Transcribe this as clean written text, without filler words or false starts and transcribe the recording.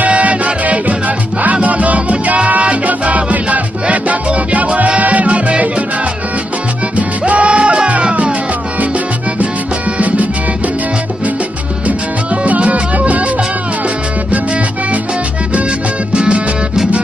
Buena regional, vámonos muchachos a bailar esta cumbia buena regional. ¡Oh!